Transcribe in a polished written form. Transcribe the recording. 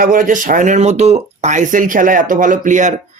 বলেছে সায়নের মতো আইএসএল খেলায় এত ভালো প্লেয়ার।